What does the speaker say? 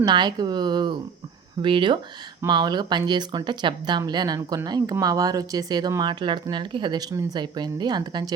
నాయకు video మామూలుగా పని చేసుకుంటే చెప్దాంలే అని అనుకున్నా. ఇంకా మా వారు వచ్చేసి ఏదో మాట్లాడుతున్న డిస్టర్బెన్స్ అయిపోయింది. అందుకని.